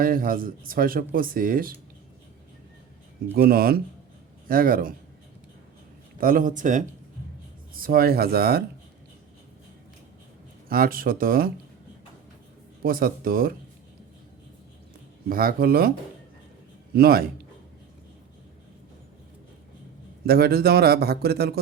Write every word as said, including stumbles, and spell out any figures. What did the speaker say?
হাজার ছয়শো পঁচিশ গুণন এগারো, তাহলে হচ্ছে ছয় হাজার আটশত পঁচাত্তর ভাগ হলো নয়। দেখো, এটা যদি আমরা ভাগ করি তাহলে।